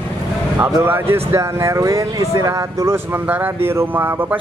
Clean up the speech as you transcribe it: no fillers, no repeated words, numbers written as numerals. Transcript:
Abdul Aziz dan Erwin istirahat dulu sementara di rumah Bapak.